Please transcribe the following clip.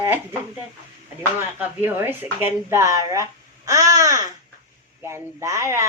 Dun, dun. Di ba mga ka-viewers? Gandara. Ah! Gandara.